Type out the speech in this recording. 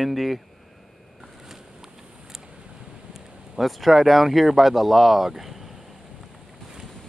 Windy. Let's try down here by the log.